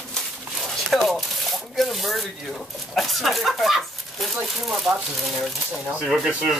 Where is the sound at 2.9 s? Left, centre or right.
Centre.